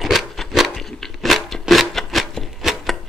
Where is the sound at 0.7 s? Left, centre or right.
Centre.